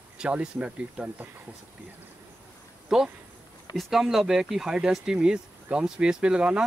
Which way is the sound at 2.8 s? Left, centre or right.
Centre.